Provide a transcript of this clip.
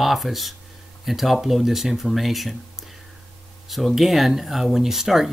Office and to upload this information. So again, when you start,